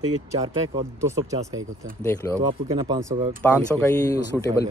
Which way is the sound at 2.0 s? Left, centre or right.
Centre.